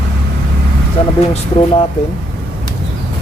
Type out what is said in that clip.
Sana ba yung straw natin?